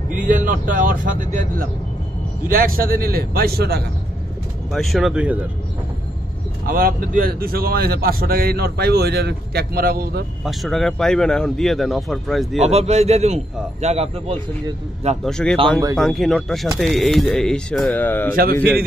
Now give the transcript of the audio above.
Grizzle নটটা ওর সাথে দিয়ে দিলাম, দুইটা একসাথে নিলে 2200 টাকা। 2200 না 2000? আবার আপনি 200 কমাই দিয়েছেন, 500 টাকা এই নট পাইবো। এটা ট্যাক মারা কবুতর। 500 টাকায় পাইবেন, এখন দিয়ে দেন অফার প্রাইস দিয়ে। অফার প্রাইস দিয়ে দেবো। হ্যাঁ। যাক, আপনি বলছেন যেহেতু, যাক। দর্শক, এই পাঙ্খি নটটার সাথে এই হিসাবে ফ্রি।